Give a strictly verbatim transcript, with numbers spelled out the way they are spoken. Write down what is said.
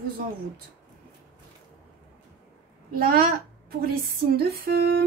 Vous envoûte. Là, pour les signes de feu,